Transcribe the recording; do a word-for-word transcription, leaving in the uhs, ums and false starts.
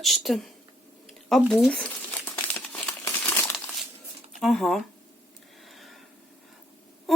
Бачите? А був. Ага.